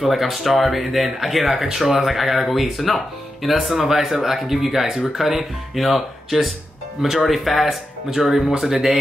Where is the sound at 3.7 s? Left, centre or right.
Centre.